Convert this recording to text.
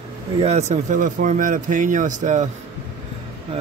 We got some filiform Matepeño stuff.